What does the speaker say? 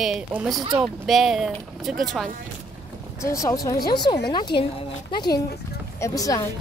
我们是坐 Bear 这个船，这艘船好像是我们那天，哎，不是啊。